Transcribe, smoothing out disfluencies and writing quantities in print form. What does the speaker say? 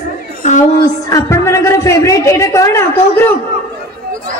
ଆଉ ଆପଣମାନଙ୍କର ଫେଭରେଟ ଏଇଟା କଣ, କୋଉ ଗ୍ରୁପ?